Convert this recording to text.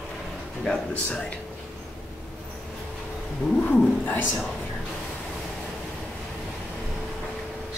And down to this side. Ooh, nice elevator.